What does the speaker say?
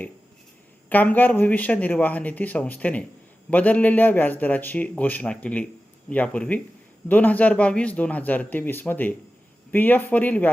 कामगार भविष्य निर्वाह निधी संस्थेने बदललेल्या व्याजदराची घोषणा केली. यापूर्वी 2022-2023मध्ये पीएफवरील.